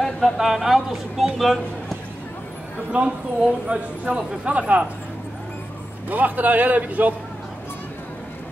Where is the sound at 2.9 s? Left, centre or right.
Right.